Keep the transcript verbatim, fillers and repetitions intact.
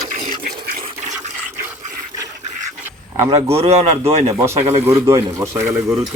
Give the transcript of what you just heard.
আমরা গরু আর দই না, বর্ষাকালে গরু দই না, বর্ষাকালে গরু।